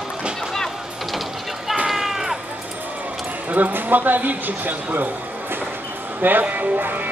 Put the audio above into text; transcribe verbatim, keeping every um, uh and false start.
Такой мотовипчик сейчас был. Тэп.